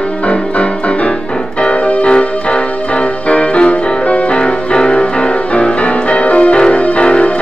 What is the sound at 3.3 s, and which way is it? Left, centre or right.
Music, left.